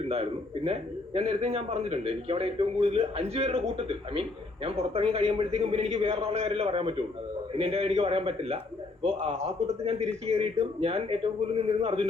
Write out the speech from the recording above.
ഉണ്ടായിരുന്നു. പിന്നെ ഞാൻ നേരത്തെ പറഞ്ഞിട്ടുണ്ട്, എനിക്ക് അവിടെ ഏറ്റവും കൂടുതൽ 5 പേരുടെ കൂട്ടത്തിൽ, I mean ഞാൻ പുറത്തിറങ്ങി കഴിയുമ്പോഴത്തേക്കും പിന്നെ എനിക്ക് വേറൊരാളുടെ കാര്യമല്ലേ പറയാൻ പറ്റുള്ളൂ, പിന്നെ എന്റെ കാര്യം എനിക്ക് പറയാൻ പറ്റില്ല. അപ്പോൾ ആ കൂട്ടത്തിൽ ഞാൻ തിരിച്ചു കയറിയിട്ടും ഞാൻ ഏറ്റവും കൂടുതൽ നിന്നിരുന്നത് അർജുൻ.